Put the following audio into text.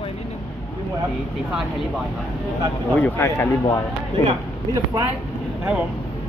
นิดนึง ตีซ่าแคลรี่บอยครับ โอ้ยอยู่ค่ายแคลรี่บอย นี่กับมิสเตอร์ไฟนะครับผม